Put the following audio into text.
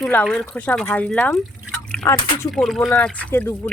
লাউয়ের খোসা ভাজলাম, আর কিছু করব না আজকে দুপুরে।